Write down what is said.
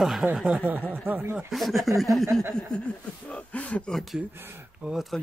Oui. Ok, on va très bien.